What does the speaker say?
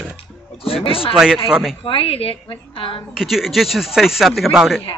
Display it for me. I acquired it when, Could you just say something about it?